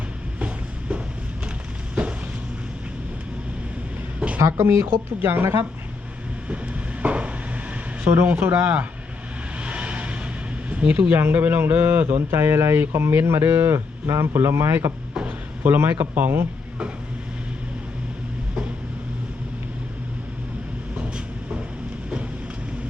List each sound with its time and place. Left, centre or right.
0.3 s vehicle: right
4.4 s speech: right
5.2 s a sound: right
6.5 s vehicle: right
8.0 s speech: right
9.6 s vehicle: right
10.7 s a sound: right
11.1 s speech: right
11.6 s a sound: right
12.7 s speech: right
15.6 s speech: right